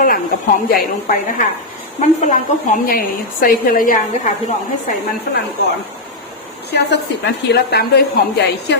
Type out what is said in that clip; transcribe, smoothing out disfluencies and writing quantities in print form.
รั่งกับหอมใหญ่ลงไปนะคะ มันฝรั่งก็หอมใหญ่ใส่เทละอย่างเลยค่ะพี่น้องให้ใส่มันฝรั่งก่อน เคี่ยวสัก10 นาทีแล้วตามด้วยหอมใหญ่เคี่ยว